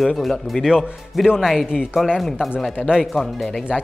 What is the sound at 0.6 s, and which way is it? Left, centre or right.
A man's voice, centre.